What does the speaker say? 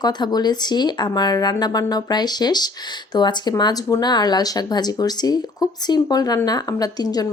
কথা বলেছি, আমার রান্না বান্নাও প্রায় শেষ। তো আজকে মাছ ভুনা আর লাল শাক ভাজি করছি। খুব সিম্পল রান্না, আমরা তিনজন।